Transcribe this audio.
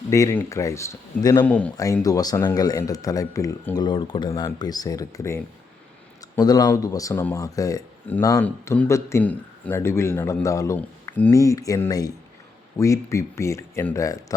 Deer in Christ, தினமும் 5 வசனங்கள் என்ற தலைப்பில் உங்களோடு கூட நான் பேச இருக்கிறேன். முதலாவது வசனமாக, நான் துன்பத்தின் நடுவில் நடந்தாலும் நீர் என்னை உயிர்ப்பிப்பீர் என்ற.